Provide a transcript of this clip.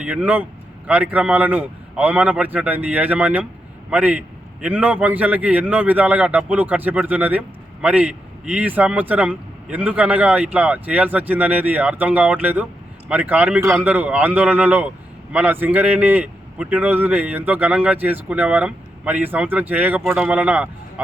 ఎన్నో కార్యక్రమాలను అవమానపరిచినట్టయింది యాజమాన్యం. మరి ఎన్నో ఫంక్షన్లకి ఎన్నో విధాలుగా డబ్బులు ఖర్చు పెడుతున్నది. మరి ఈ సంవత్సరం ఎందుకనగా ఇట్లా చేయాల్సి వచ్చిందనేది అర్థం కావట్లేదు. మరి కార్మికులు అందరూ ఆందోళనలో మన సింగరేణి పుట్టినరోజుని ఎంతో ఘనంగా చేసుకునేవారం. మరి ఈ సంవత్సరం చేయకపోవడం వలన.